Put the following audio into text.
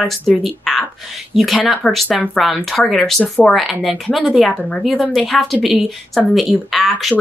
Through the app. You cannot purchase them from Target or Sephora and then come into the app and review them. They have to be something that you've actually